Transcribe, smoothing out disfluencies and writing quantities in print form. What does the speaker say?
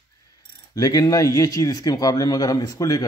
लेकिन ना ये चीज़ इसके मुकाबले में अगर हम इसको लेकर।